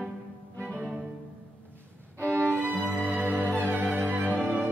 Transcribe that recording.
(no speech)